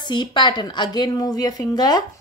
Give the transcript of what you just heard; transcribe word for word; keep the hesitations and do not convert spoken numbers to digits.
C pattern. Again move your finger.